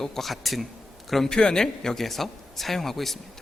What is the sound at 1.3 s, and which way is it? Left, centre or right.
A man's voice, centre.